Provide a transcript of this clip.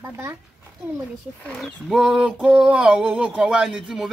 Bàbá, kí ni mo lè ṣe fún yín? Mo kó ọ̀rọ̀ owó kan wá ní tí mo.